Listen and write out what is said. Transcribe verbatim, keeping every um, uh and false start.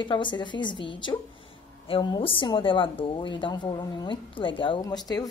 Pra vocês, eu fiz vídeo. É o mousse modelador, ele dá um volume muito legal. Eu mostrei o